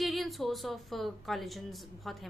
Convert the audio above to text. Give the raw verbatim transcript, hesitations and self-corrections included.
Vegetarian source of collagen बहुत है।